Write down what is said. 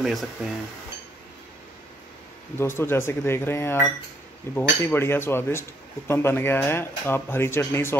ले सकते हैं। दोस्तों जैसे कि देख रहे हैं आप, ये बहुत ही बढ़िया स्वादिष्ट उत्पम बन गया है। आप हरी चटनी,